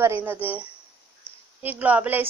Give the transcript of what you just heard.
പറയുന്നത്? ഈ ഗ്ലോബലൈസേഷൻ.